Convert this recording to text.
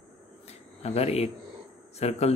अगर एक सर्कल।